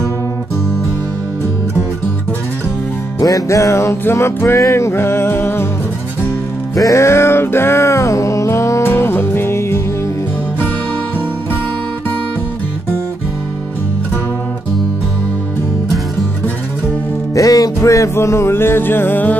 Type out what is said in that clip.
Went down to my praying ground, fell down on my knees. Ain't praying for no religion.